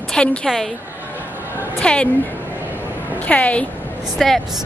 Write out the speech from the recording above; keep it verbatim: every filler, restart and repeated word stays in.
ten K. ten K steps.